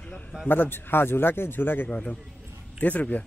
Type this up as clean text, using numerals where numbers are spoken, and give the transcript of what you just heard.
मतलब हाँ, झूला के कहता हूँ। 30 रुपया।